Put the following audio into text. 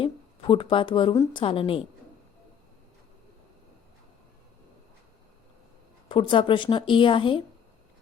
फुटपाथवरून चालणे. पुढचा प्रश्न ई आहे.